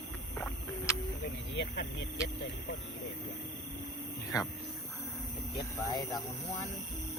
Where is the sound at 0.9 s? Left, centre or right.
Centre.